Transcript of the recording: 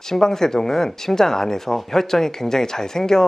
심방세동은 심장 안에서 혈전이 굉장히 잘 생겨.